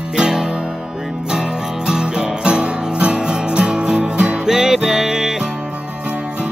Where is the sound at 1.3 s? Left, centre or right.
Right.